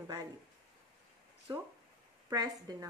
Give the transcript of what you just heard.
Value. So press the